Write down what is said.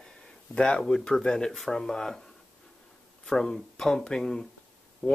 That would prevent it from pumping.